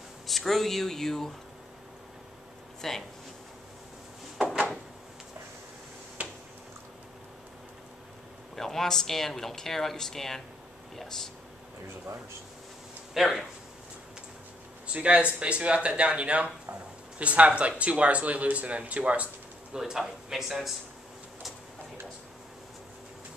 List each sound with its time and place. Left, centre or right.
0.3 s speech: centre
2.8 s speech: centre
6.2 s a sound: right
8.5 s speech: centre
13.1 s speech: centre
14.9 s speech: right
19.7 s speech: centre